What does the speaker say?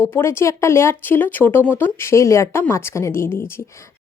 ওপরে যে একটা লেয়ার ছিল ছোটো মতন, সেই লেয়ারটা মাঝখানে দিয়ে দিয়েছি।